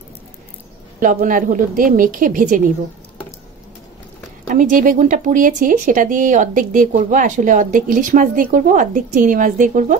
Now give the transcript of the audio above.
লবণ আর হলুদ দিয়ে মেখে ভেজে নিব। আমি যে বেগুনটা পুড়িয়েছি সেটা দিয়ে অর্ধেক দিয়ে করব, আসলে অর্ধেক ইলিশ মাছ দিয়ে করব, অর্ধেক চিংড়ি মাছ দিয়ে করব।